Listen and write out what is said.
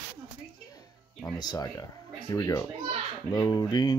On the Saga. Here we go. Loading.